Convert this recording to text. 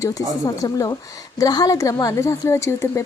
జ్యోతిష శాస్త్రంలో గ్రహాల క్రమం అన్ని రాశుల జీవితంపై.